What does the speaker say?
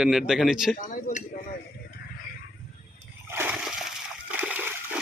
Net দেখা নিচ্ছে।